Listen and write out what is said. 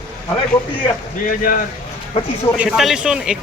હવે ગોપી. 2000. 2500. 4600.